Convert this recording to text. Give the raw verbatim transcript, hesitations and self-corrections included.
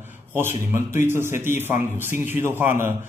或许你们对这些地方有兴趣的话呢，